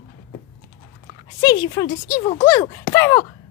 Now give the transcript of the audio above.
I save you from this evil glue. Fireball!